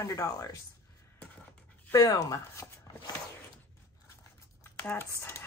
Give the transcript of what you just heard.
Boom. That's